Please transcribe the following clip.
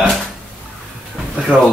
Look at all.